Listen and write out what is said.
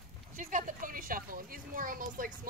She's got the pony shuffle. He's more almost like small.